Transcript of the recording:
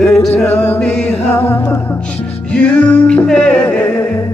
They tell me how much you care.